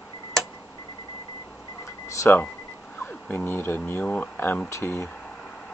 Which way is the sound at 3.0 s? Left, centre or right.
Left.